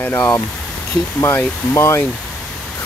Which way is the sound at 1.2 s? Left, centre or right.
Left.